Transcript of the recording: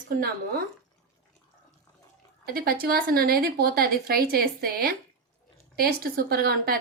వేసుకున్నాము. అది పచ్చివాసన అనేది పోతుంది. ఫ్రై చేస్తే టేస్ట్ సూపర్గా ఉంటుంది.